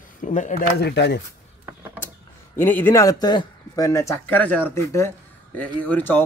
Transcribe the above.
Dance കിട്ടാഞ്ഞ്. ഇനി ഇതിനകത്ത് പിന്നെ ചക്കര ചേർത്തിട്ട് ഒരു.